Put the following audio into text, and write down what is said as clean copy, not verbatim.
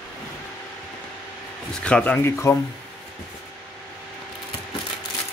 Ist gerade angekommen.